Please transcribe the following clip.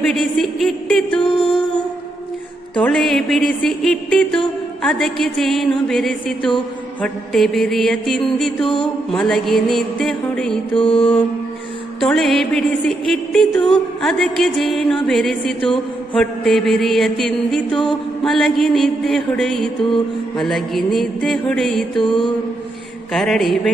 ಬಿಡಿಸಿ ಇಟ್ಟಿತು, ತೊಳೆ ಬಿಡಿಸಿ ಇಟ್ಟಿತು, ಅದಕ್ಕೆ ಜೇನು ಬೆರೆಸಿತು, ಹೊಟ್ಟೆ ಬಿರಿಯ ತಿಂದಿತು, ಮಲಗಿ ನಿದ್ದೆ ಹೊಡೆಯಿತು. ತೊಳೆ ಬಿಡಿಸಿ ಇಟ್ಟಿತು, ಅದಕ್ಕೆ ಜೇನು ಬೆರೆಸಿತು, ಹೊಟ್ಟೆ ಬಿರಿಯ ತಿಂದಿತು, ಮಲಗಿ ನಿದ್ದೆ ಹೊಡೆಯಿತು, ಮಲಗಿ ನಿದ್ದೆ ಹೊಡೆಯಿತು. ಕರಡಿ.